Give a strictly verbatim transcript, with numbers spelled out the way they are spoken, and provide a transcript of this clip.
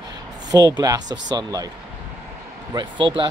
Full blast of sunlight, right? Full blast.